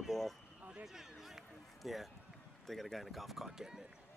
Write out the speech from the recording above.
Ball. Oh, they're getting it, I think. Yeah, they got a guy in a golf cart getting it.